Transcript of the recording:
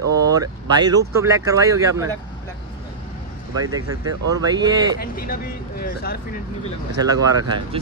और भाई रूफ तो ब्लैक करवाई होगी आपने, तो भाई देख सकते हैं। और भाई ये एंटीना भी, shark fin antenna भी लगवा अच्छा लगवा रखा है। तो।